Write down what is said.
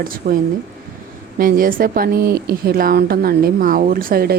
గడిచిపోయింది. మేము చేసే పని ఇలా ఉంటుందండి మా ఊరు సైడ్.